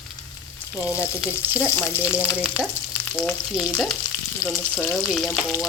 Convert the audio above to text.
ഞാൻ ഇതിനകത്തേക്ക് ഇച്ചിരി മല്ലിയിലയും കൂടി ഇട്ട് ഓഫ് ചെയ്ത് ഇതൊന്ന് സെർവ് ചെയ്യാൻ പോവുകയാണ്.